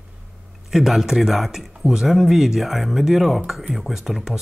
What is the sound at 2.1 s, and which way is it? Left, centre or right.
Speech, centre.